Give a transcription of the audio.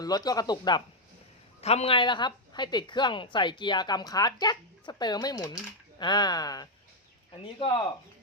รถก็กระตุกดับ ทำไงล่ะครับ ให้ติดเครื่องใส่เกียร์กำคลัตช์แก๊กสเตอร์ไม่หมุน อันนี้ก็